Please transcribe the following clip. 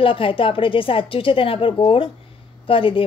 લખાય. તો આપણે જે સાચું છે તેના પર ગોળ કરી દેવાનું.